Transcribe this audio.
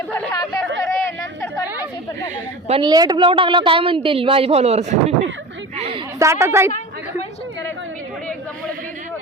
अभ्यास करे, नंतर करते पेपर झाल्यानंतर. पण लेट ब्लॉग टाकला काय म्हणतील माझे फॉलोअर्स? 60च आहेत. करायचं मी थोडी एक्झाममुळे बिझी.